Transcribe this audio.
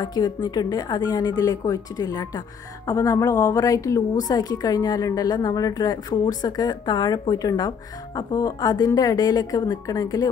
ബാക്കി വന്നിട്ടുണ്ട്, അത് ഞാനിതിലേക്ക് ഒഴിച്ചിട്ടില്ല കേട്ടോ. അപ്പോൾ നമ്മൾ ഓവറായിട്ട് ലൂസാക്കി കഴിഞ്ഞാലുണ്ടല്ലോ നമ്മൾ ഡ്രൈ ഫ്രൂട്ട്സൊക്കെ താഴെ പോയിട്ടുണ്ടാവും. അപ്പോൾ അതിന്റെ ഇടയിലൊക്കെ നിൽക്കണമെങ്കിൽ